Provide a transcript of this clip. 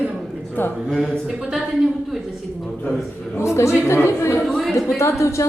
Так. Депутати не готують засідання. Ну, скажіть тоді, Готують депутати.